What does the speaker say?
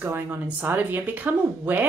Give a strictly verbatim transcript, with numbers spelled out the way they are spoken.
Going on inside of you and become aware.